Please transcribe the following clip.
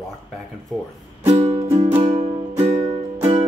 Rock back and forth.